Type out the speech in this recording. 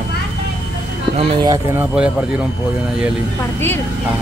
No me digas que no puedes partir un pollo, Nayeli. ¿Partir? Ajá.